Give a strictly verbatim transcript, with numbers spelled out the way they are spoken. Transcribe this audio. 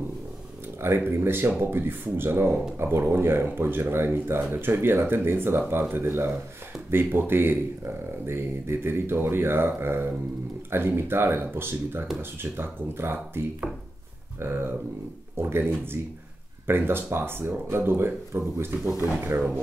a reprimere sia un po' più diffusa, no? A Bologna e un po' in generale in Italia, cioè vi è la tendenza da parte della, dei poteri, eh, dei, dei territori a, ehm, a limitare la possibilità che la società contratti, ehm, organizzi, prenda spazio laddove proprio questi poteri creano.